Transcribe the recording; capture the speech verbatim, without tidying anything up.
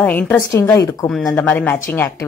இன்ட்ரெஸ்டிங்காக இருக்கும் அந்த மாதிரி மேட்சிங் ஆக்டிவிட்டி.